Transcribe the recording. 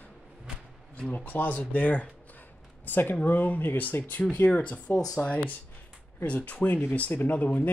There's a little closet there. Second room, you can sleep two here. It's a full size. Here's a twin, you can sleep another one there.